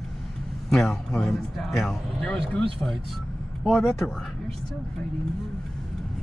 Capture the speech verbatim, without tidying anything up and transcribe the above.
Yeah. Well, Closed off. yeah. There was goose fights. Well, I bet there were. They're still fighting, yeah.